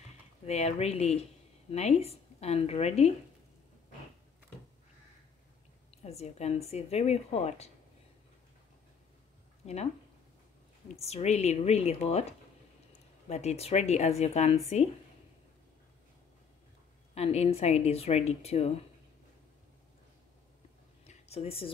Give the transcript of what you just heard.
They are really nice and ready. As you can see, very hot. You know, it's really, really hot, but it's ready, as you can see. And inside is ready too. So this is